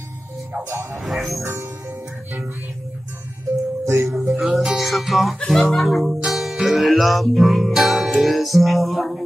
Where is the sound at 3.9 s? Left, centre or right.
Right.